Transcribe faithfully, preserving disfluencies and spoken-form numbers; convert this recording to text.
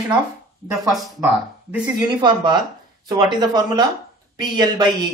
Of the first bar. This is uniform bar. So what is the formula? P L by E.